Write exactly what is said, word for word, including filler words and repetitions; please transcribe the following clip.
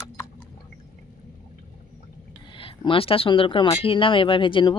মাছটা সুন্দর করে মাখিয়ে নিলাম, এবার ভেজে নেব।